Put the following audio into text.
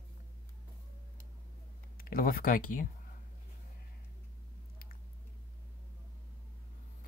Ela vai ficar aqui.